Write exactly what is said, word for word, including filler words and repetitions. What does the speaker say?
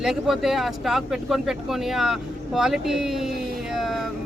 లేకపోతే ఆ స్టాక్ పెట్టుకొని పెట్టుకొని ఆ క్వాలిటీ.